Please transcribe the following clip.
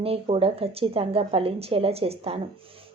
కూడా ఖచ్చితంగా ఫలించేలా చేస్తాను.